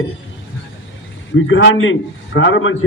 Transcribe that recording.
విగ్రహాన్ని ప్రారంభం.